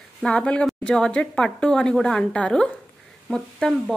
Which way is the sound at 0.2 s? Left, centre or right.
Centre.